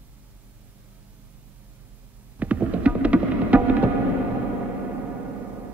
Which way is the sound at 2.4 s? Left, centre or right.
Right.